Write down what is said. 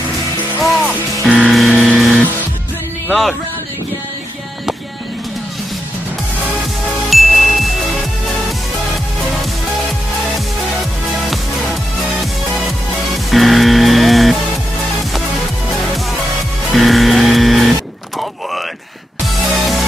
Oh! No. Onward.